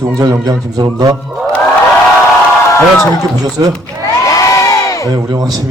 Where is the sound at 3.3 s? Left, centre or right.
Right.